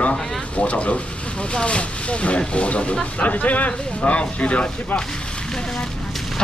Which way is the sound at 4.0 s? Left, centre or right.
Left.